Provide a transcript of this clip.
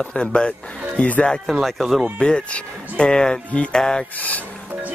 Nothing, but he's acting like a little bitch, and he acts.